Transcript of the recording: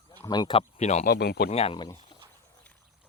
มันครับพี่น้องมาเบิ่งผลงานมัน